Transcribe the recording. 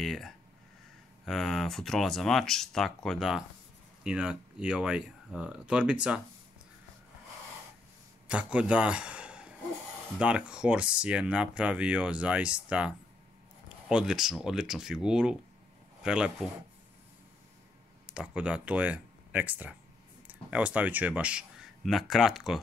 Futrola za mač, tako da i ovaj torbica. Tako da Dark Horse je napravio zaista odličnu, odličnu figuru, prelepu, tako da to je ekstra. Evo, stavit ću je baš na kratko.